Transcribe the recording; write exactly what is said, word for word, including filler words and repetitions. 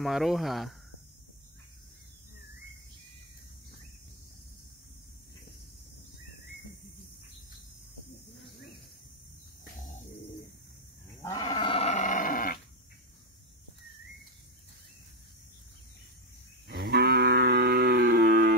Maruja.